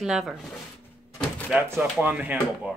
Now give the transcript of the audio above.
Lever. That's up on the handlebar.